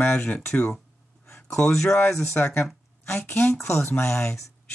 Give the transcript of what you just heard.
Imagine it too. Close your eyes a second. I can't close my eyes.